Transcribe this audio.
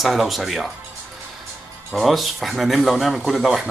سهلة وسريعة. خلاص، فإحنا نملى ونعمل كل ده وإحنا.